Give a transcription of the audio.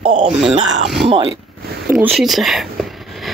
Oh, mijn naam, mooi. Hoe ziet ze?